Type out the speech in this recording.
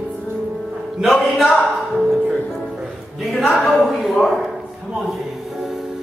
Know ye not? Do you not know who you are? Come on, James.